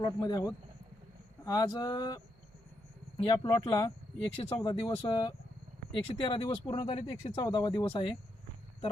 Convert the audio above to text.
प्लॉटमध्ये आहोत. आज या प्लॉटला 114 दिवस, 113 दिवस पूर्ण झाले, ते 114वा दिवस आहे. तर.